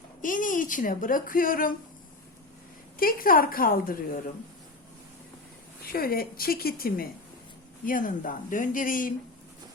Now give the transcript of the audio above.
İğneyi içine bırakıyorum. Tekrar kaldırıyorum. Şöyle ceketimi yanından döndüreyim.